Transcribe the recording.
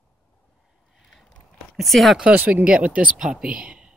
Let's see how close we can get with this puppy.